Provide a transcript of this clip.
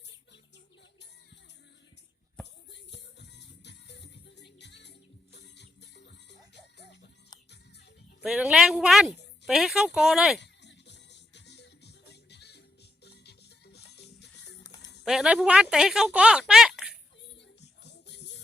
เตะแรงๆผู้พันเตะให้เข้าโกเลย เตะเลยผู้พันเตะให้เข้าโกเตะ